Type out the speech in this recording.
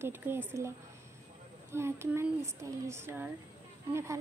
গৈ আছিলে। এয়া কিমান ষ্টাইলিছৰ, মানে ভাল।